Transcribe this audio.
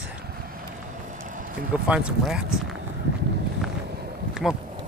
Gonna go find some rats. Come on.